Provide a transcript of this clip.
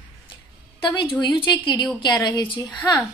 તમે જોયું છે કીડીઓ ક્યાં રહે છે? હા.